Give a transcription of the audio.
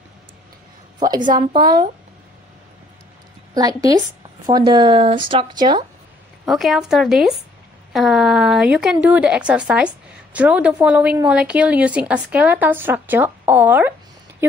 For example, like this for the structure. Okay, after this, you can do the exercise. Draw the following molecule using a skeletal structure, or you